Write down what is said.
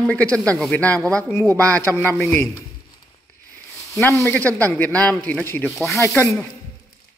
50 cái chân tầng của Việt Nam các bác cũng mua 350.000. 50 cái chân tầng Việt Nam thì nó chỉ được có 2 cân thôi.